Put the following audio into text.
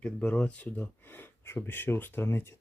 Підбирати сюди, щоб ще устранити.